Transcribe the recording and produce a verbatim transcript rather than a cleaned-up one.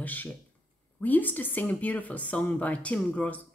Worship. We used to sing a beautiful song by Tim Gros-